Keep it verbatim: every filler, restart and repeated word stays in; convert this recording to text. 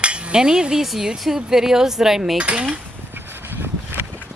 Any of these YouTube videos that I'm making,